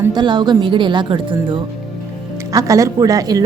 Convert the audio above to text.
అంత లావుగా మీగడ ఎలా కడుతుందో. ఆ కలర్ కూడా ఎల్లో.